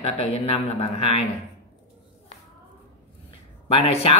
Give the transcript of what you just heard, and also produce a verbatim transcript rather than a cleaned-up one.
Ta trừ cho năm là bằng hai nè. Bài này sáu.